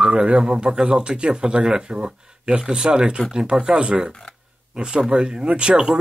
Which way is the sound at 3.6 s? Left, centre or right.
Right.